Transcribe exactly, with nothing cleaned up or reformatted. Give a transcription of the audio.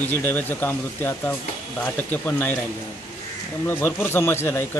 जे डब्याचं काम होतं ते आता दहा टक्के पण नाही राहिलं. त्यामुळं भरपूर समस्या झाल्या. इकडं.